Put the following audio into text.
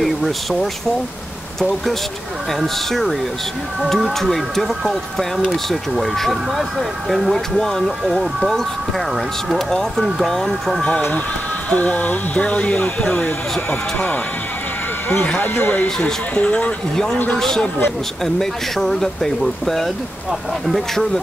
Resourceful, focused, and serious due to a difficult family situation in which one or both parents were often gone from home for varying periods of time. He had to raise his four younger siblings and make sure that they were fed and make sure that